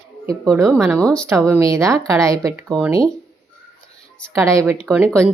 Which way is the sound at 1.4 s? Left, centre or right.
Centre.